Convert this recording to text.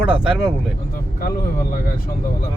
কটা? চারবার বলে। কালো হয়ে ভালো লাগে সন্ধ্যাবেলা।